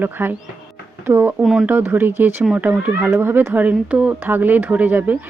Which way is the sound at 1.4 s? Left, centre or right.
Centre.